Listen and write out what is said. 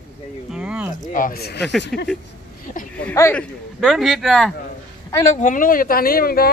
อ๋อ เฮ้ยเดินผิดนะ ไอ้เราผมนึกว่าอยู่ตอนนี้มึงเดิน